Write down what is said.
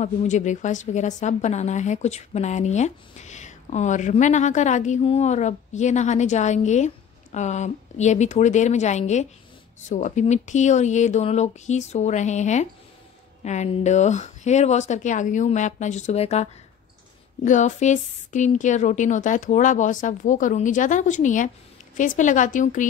अभी मुझे ब्रेकफास्ट वगैरह सब बनाना है, कुछ बनाया नहीं है। और मैं नहा कर आ गई हूँ और अब ये नहाने जाएंगे, ये अभी थोड़ी देर में जाएंगे। सो अभी मिट्टी और ये दोनों लोग ही सो रहे हैं। And hair wash करके आ गई हूँ मैं। अपना जो सुबह का face skin care routine होता है थोड़ा बहुत सा वो करूँगी, ज़्यादा कुछ नहीं है। फेस पे लगाती हूँ क्रीम।